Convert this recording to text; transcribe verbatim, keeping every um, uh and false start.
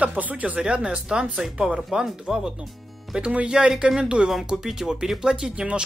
Это, по сути, зарядная станция и пауэрбанк два в одном. Поэтому я рекомендую вам купить его, переплатить немножко.